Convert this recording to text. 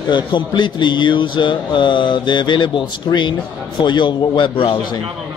completely use the available screen for your web browsing.